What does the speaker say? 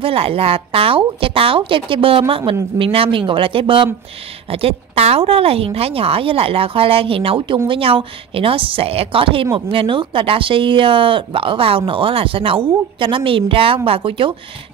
Với lại là táo, trái táo, trái bơm á, mình miền Nam Hiền gọi là trái bơm. Trái táo đó là Hiền thái nhỏ với lại là khoai lang Hiền nấu chung với nhau thì nó sẽ có thêm một nước dashi bỏ vào nữa là sẽ nấu cho nó mềm ra ông bà cô chú.